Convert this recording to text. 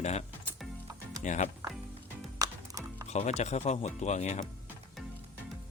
นะฮะ เนี่ยครับ เขาก็จะค่อยๆหดตัวอย่างเงี้ยครับ